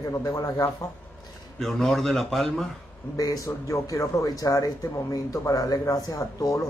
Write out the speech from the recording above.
Que no tengo las gafas. Leonor de la Palma. Un beso. Yo quiero aprovechar este momento para darle gracias a todos los